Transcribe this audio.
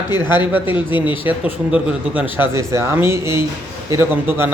মাটির হাঁড়ি পাতিল জিনিস এত সুন্দর করে দোকান সাজিয়েছে। আমি এই এরকম দোকান।